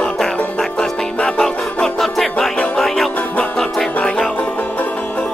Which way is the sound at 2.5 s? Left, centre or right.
Centre.